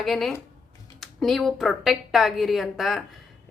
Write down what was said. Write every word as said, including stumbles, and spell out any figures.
ಹಾಗೆಯೇ ನೀವು ಪ್ರೊಟೆಕ್ಟ್ ಆಗಿರಿ ಅಂತ.